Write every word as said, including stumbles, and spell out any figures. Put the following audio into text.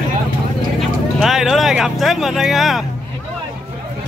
Đây, nữa đây gặp sếp mình đây nha.